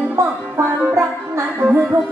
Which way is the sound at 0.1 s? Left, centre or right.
Right.